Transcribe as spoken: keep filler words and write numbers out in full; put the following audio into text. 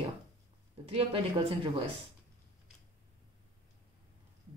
The Three of Pentacles in reverse.